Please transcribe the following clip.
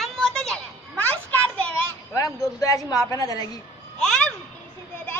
हम तो चले मास्क काट देवे। मैडम दो तो ऐसी मार पे ना चलेगी। एम किसी दे।